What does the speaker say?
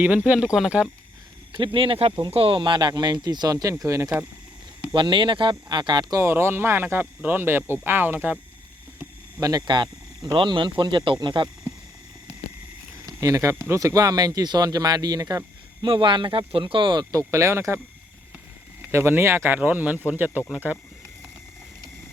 ดีเพื่อนๆทุกคนนะครับ คลิปนี้นะครับผมก็มาดักแมงจีซอนเช่นเคยนะครับ วันนี้นะครับอากาศก็ร้อนมากนะครับ ร้อนแบบอบอ้าวนะครับ บรรยากาศร้อนเหมือนฝนจะตกนะครับ นี่นะครับ รู้สึกว่าแมงจีซอนจะมาดีนะครับ เมื่อวานนะครับ ฝนก็ตกไปแล้วนะครับ แต่วันนี้อากาศร้อนเหมือนฝนจะตกนะครับ